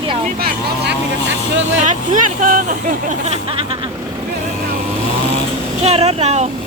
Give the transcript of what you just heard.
มีบ้านของหลังนี่ก็ตัดเครื่องเลย ตัดเพื่อนเครื่อง เพื่อรถเรา